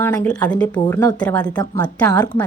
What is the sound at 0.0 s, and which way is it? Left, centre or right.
A woman's voice, centre.